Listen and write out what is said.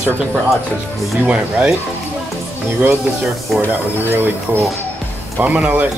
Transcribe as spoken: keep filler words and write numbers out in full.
Surfing for Autism, where you went, right? And you rode the surfboard. That was really cool. Well, I'm gonna let